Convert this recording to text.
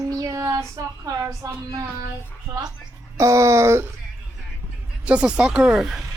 You soccer some club? Just a soccer.